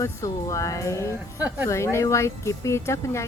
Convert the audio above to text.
สวย สวยในวัยกี่ปีจ้าคุณยาย